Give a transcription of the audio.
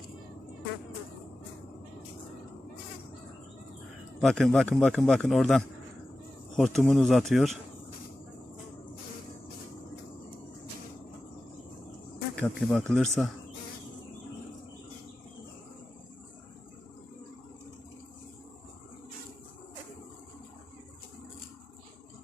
Bakın bakın bakın bakın, oradan hortumunu uzatıyor. Dikkatli bakılırsa.